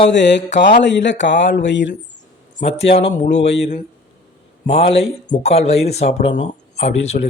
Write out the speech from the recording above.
அதாவது காலையில் கால் வயிறு, மத்தியானம் முழு வயிறு, மாலை முக்கால் வயிறு சாப்பிடணும் அப்படின்னு சொல்லி.